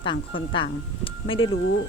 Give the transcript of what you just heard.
ต่างคนต่างไม่ได้รู้